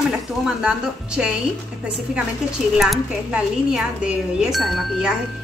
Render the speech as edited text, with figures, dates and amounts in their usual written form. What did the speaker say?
Me la estuvo mandando Shein, específicamente Sheglam, que es la línea de belleza, de maquillaje